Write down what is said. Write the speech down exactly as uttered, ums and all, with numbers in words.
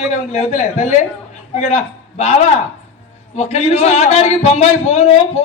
ఉంది, వద్దులే తల్లి. ఇక్కడ బావా. ఒక్క నిమిషం. ఆటాడికి బొంబాయి ఫోను.